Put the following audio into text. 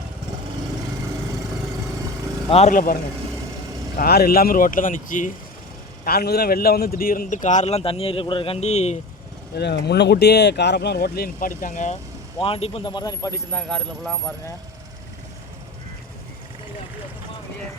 காரில் பாருங்கள், கார் எல்லாமே ரோட்டில் தான் நிற்கி. நான் பார்த்தீங்கன்னா வெளில வந்து திடீர்னு காரெல்லாம் தண்ணி ஏறக்கூடாதுக்காண்டி முன்னக்கூட்டியே காரப்பெல்லாம் ரோட்லேயே நிப்பாட்டிட்டாங்க. போன டிப்பும் இந்த மாதிரி தான் நிப்பாட்டி வச்சிருந்தாங்க காரில். பாருங்கள்.